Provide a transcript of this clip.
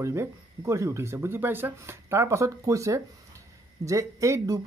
পৰিৱেশ গঢ়ি উঠিছে, বুজি পাইছা? তাৰ পাছত কৈছে যে এই